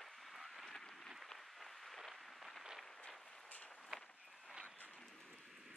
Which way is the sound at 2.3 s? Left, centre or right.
Centre.